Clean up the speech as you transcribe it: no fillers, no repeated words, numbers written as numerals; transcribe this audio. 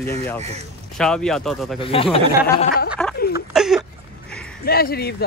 जाएंगे आपको। शाह भी आता होता था कभी। मैं शरीफ था।